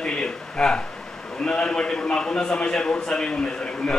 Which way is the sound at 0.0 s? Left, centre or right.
Centre.